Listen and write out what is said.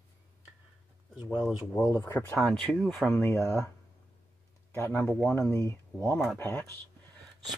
As well as World of Krypton 2 from the, got number 1 in the Walmart packs.